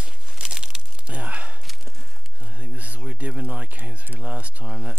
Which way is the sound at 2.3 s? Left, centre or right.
Right.